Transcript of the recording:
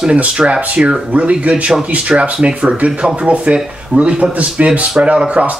In the straps here, really good chunky straps make for a good comfortable fit. Really put this bib spread out across.